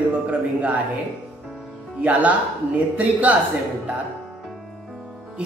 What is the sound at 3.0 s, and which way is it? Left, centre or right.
Speech, right.